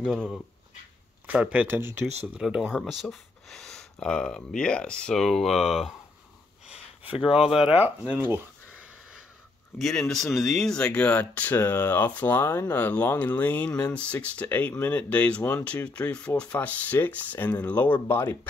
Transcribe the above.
Gonna try to pay attention to so that I don't hurt myself. Yeah, so figure all that out, and then we'll get into some of these. I got offline, long and lean, men's 6 to 8 minute, days 1, 2, 3, 4, 5, 6, and then lower body.